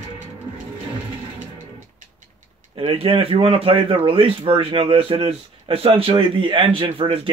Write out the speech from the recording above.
And again, if you want to play the released version of this, it is essentially the engine for this